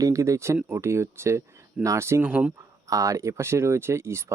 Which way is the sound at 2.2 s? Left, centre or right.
Centre.